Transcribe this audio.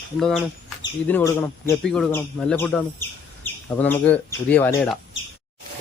എന്താണ് ഇതിന് കൊടുക്കണം, ഗപ്പിക്ക് കൊടുക്കണം, നല്ല ഫുഡാണ്. അപ്പോൾ നമുക്ക് പുതിയ വലയിടാം.